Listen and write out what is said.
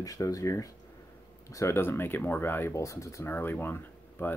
those years. So it doesn't make it more valuable since it's an early one. But